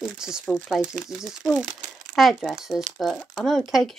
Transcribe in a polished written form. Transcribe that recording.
Into small places, into small hairdressers, but I'm okay.